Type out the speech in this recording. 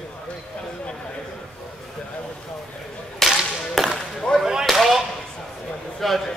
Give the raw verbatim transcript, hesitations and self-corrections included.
Point. Judges.